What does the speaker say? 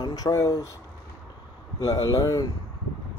Trails, let alone.